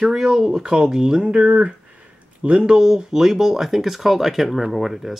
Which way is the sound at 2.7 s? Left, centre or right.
Centre.